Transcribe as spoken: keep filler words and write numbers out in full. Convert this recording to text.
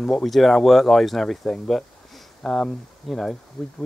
What we do in our work lives and everything. But, um, you know, we, we